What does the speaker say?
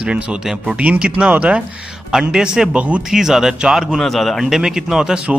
होते हैं। प्रोटीन कितना होता है? अंडे से बहुत ही ज़्यादा, 4 गुना ज़्यादा। अंडे में कितना होता है? 100